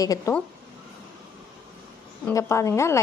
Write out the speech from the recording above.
வேகட்டும். இங்கே பாருங்கள்.